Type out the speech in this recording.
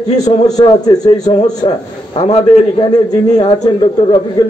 কি সমস্যা আছে সেই সমস্যা আমাদের এখানে যিনি আছেন ডক্টর রফিকুল।